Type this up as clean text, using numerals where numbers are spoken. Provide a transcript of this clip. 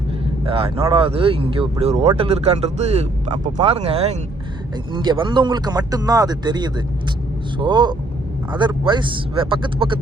என்னடா அது இங்கே இப்படி ஒரு ஹோட்டல் இருக்கான்றது அப்போ பாருங்கள், இங்கே வந்தவங்களுக்கு மட்டும்தான் அது தெரியுது. ஸோ அதர்வைஸ் பக்கத்து பக்கத்து.